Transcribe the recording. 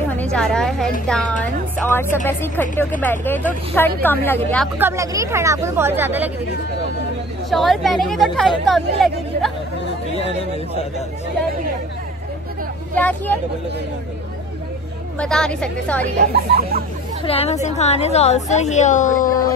होने जा रहा है डांस और सब ऐसे इकट्ठे होके बैठ गए तो ठंड कम लग रही है। आपको कम लग रही है ठंड? आपको तो बहुत ज़्यादा लग रही है। शॉल पहनेंगे तो ठंड कम ही लगेगी ना। क्या किया बता नहीं सकते, sorry guys. Shurem Hasan Khan is also here.